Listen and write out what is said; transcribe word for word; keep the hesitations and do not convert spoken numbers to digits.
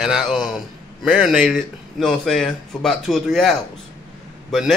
And I um marinated it, you know what I'm saying, for about two or three hours. But now.